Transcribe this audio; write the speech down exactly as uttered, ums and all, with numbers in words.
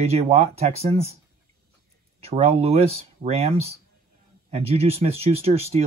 J J Watt, Texans. Terrell Lewis, Rams. And Juju Smith-Schuster, Steelers.